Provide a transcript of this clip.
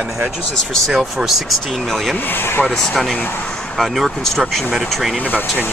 The Hedges is for sale for $16 million. Quite a stunning newer construction Mediterranean, about 10